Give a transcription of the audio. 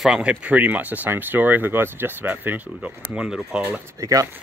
Front, we have pretty much the same story. The guys are just about finished, but we've got one little pile left to pick up.